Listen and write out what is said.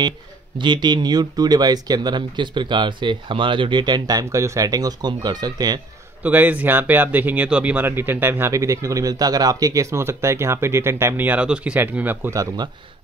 GT Neo 2 device के अंदर हम किस प्रकार से हमारा जो date and time का जो सेटिंग है उसको हम कर सकते हैं। तो गाइज़ यहाँ पे आप देखेंगे तो अभी हमारा date and time यहाँ पे भी देखने को नहीं मिलता। अगर आपके केस में हो सकता है कि यहाँ पे date and time नहीं आ रहा हो तो उसकी सेटिंग में मैं आपको बता दूंगा।